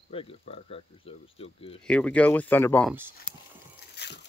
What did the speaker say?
Regular firecrackers though, but still good. Here we go with Thunder Bombs.